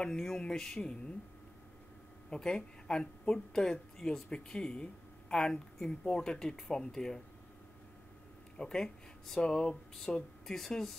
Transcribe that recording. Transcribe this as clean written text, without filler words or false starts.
New machine, okay, and put the USB key and imported it from there. Okay, so this is